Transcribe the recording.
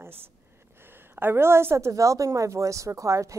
I realized that developing my voice required